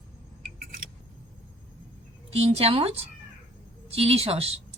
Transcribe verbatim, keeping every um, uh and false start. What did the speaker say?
তিন চামচ chilli sauce.